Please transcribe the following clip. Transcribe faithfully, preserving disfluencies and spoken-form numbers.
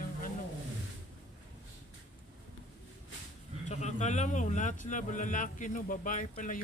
Ano. Tsaka akala mo, lahat sila lalaki, no? Babae pala.